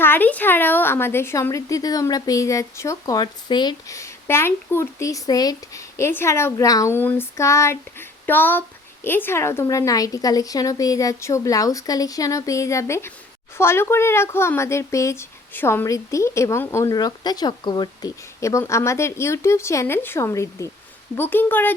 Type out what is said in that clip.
শাড়ি ছাড়াও আমাদের সমৃদ্ধিতে তোমরা পেয়ে যাচ্ছ co-ord set, pant kurti set, এছাড়াও ground, skirt, top, এছাড়াও তোমরা নাইটি কালেকশানও পেয়ে যাচ্ছ, ব্লাউজ কালেকশানও পেয়ে যাবে। ফলো করে রাখো আমাদের পেজ সমৃদ্ধি এবং অনুরক্তা চক্রবর্তী এবং আমাদের ইউটিউব চ্যানেল সমৃদ্ধি। বুকিং করার।